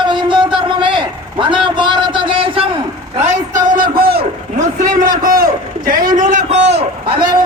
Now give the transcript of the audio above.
హిందూ ధర్మమే. మన భారతదేశం క్రైస్తవులకు, ముస్లింలకు, జైనులకు, అదే.